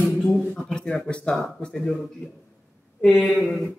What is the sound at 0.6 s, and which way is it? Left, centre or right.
Speech, centre.